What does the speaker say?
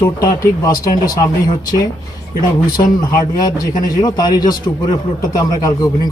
স্টোরটা ঠিক বাস স্ট্যান্ডের সামনেই হচ্ছে। এটা ভূষণ হার্ডওয়্যার যেখানে ছিল তারই জাস্ট উপরের ফ্লোরটাতে আমরা কালকে ওপেনিং।